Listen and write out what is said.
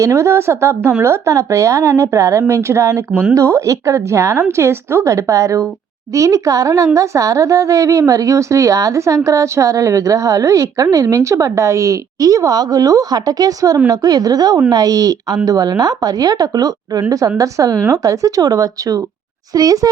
8వ శతాబ్దంలో తన ప్రయాణాన్ని ప్రారంభించడానికి ముందు ఇక్కడ ధ్యానం చేస్తూ గడిపారు. దీని కారణంగా శారదాదేవి మరియు శ్రీ ఆది శంకరాచార్యుల విగ్రహాలు ఇక్కడ నిర్మించబడ్డాయి. ఈ వాగులు హటకేశ్వరంనకు ఎదురుగా ఉన్నాయి. అందువలన పర్యాటకులు రెండు సందర్శనలను కలిసి చూడవచ్చు.